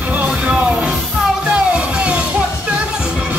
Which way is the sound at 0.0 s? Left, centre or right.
Right.